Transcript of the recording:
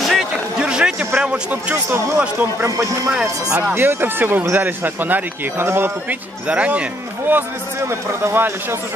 Держите, держите, прям вот, чтобы чувство было, что он прям поднимается сам. А где это все вы взяли, фонарики? Их надо было купить заранее? Вон возле сцены продавали, сейчас уже.